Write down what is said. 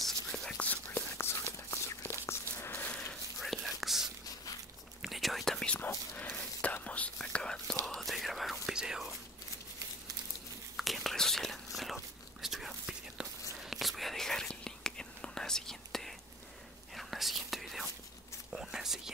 Relax, relax, relax, relax, relax. De hecho, ahorita mismo estamos acabando de grabar un video que en redes sociales me lo estuvieron pidiendo. Les voy a dejar el link en una siguiente video. Una siguiente.